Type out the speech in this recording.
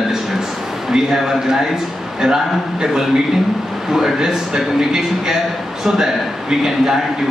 Districts. We have organized a roundtable meeting to address the communication gap so that we can jointly